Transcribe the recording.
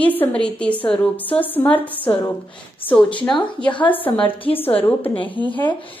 स्मृति स्वरूप सो समर्थ स्वरूप। सोचना यह समर्थी स्वरूप नहीं है।